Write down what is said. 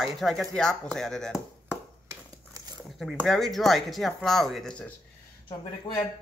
Until I get the apples added in. It's going to be very dry. You can see how floury this is. So I'm going to grab